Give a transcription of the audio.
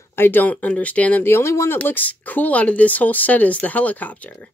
I don't understand them. The only one that looks cool out of this whole set is the helicopter.